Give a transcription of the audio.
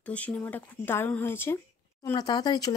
তো সিনেমাটা খুব দারুণ হয়েছে, তোমরা তাড়াতাড়ি চলে।